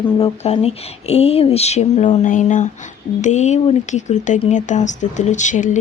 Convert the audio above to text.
కానీ ఏ విషయంలోనైనా దేవునికి కృతజ్ఞతాస్తుతులు.